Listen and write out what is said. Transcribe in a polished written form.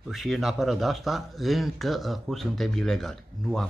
Și în afară de asta, încă acum suntem ilegali. Nu am.